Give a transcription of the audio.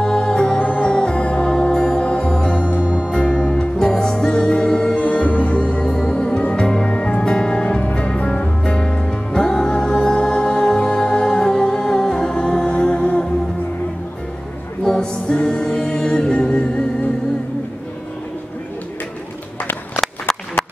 Close to you. Close to you.